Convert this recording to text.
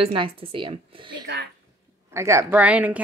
Was nice to see him. I got Brian and